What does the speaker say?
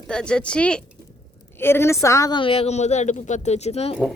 வச்சாச்சு. ஏற்கனவே சாதம் வேகும் போது அடுப்பு பற்ற வச்சு தான்.